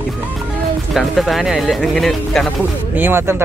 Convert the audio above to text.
തണുത്ത ഫാനല്ലേ ഇങ്ങനെ തണുപ്പ്, നീ മാത്രം.